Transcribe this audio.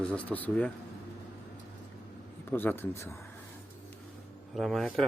Zastosuję. I poza tym co? Rama jak rama.